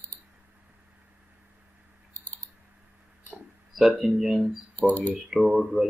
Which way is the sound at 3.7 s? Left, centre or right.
Centre.